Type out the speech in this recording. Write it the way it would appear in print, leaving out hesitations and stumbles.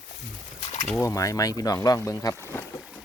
โอ้ไม้ไม้พี่น้องล่องเบิ่งครับ